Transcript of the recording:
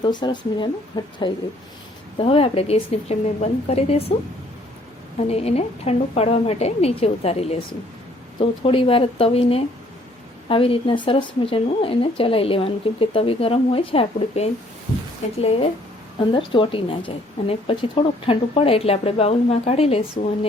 તો સરસ મજાનું ઘટ થઈ ગયું. તો હવે આપણે ગેસની ફ્લેમને બંધ કરી દઈશું અને એને ઠંડુ પાડવા માટે નીચે ઉતારી લેશું. તો થોડી વાર તવીને આવી રીતના સરસ મજાનું એને ચલાવી લેવાનું, કેમ કે તવી ગરમ હોય છે આપણી પેન, એટલે એ અંદર ચોંટી ના જાય. અને પછી થોડુંક ઠંડુ પડે એટલે આપણે બાઉલમાં કાઢી લઈશું અને